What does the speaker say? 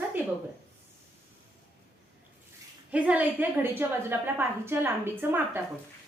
ते बघूया. हे झालं इथे घडीच्या बाजूला आपल्या बाहीच्या लांबीचं माप टाकून.